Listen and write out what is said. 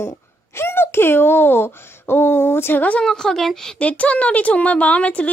행복해요. 제가 생각하기엔 내 채널이 정말 마음에